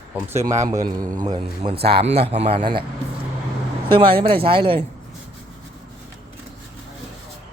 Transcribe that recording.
ผมซื้อมา13,000นะประมาณนั้นแหละ ซื้อมายังไม่ได้ใช้เลย